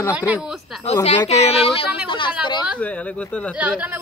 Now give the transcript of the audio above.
Me gusta. O sea que a la otra me gusta la voz. Sí, a le gustan las tres. La otra me